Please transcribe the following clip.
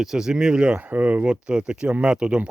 Ця зимівля от таким методом.